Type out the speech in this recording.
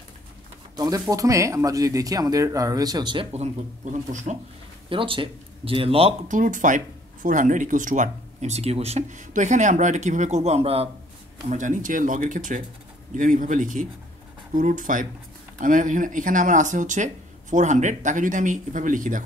তো আমাদের প্রথমে আমরা যদি দেখি, আমাদের রয়েছে হচ্ছে প্রথম প্রশ্ন, এটা হচ্ছে যে log 2 root 5 400 equals to what, MCQ question. তো এখানে আমরা এটা কীভাবে করব, আমরা জানি যে লগের ক্ষেত্রে যদি আমি এভাবে লিখি 2 রুট 5, আমি এখানে আমার আছে হচ্ছে 400, তাকে যদি আমি এভাবে লিখি, দেখো।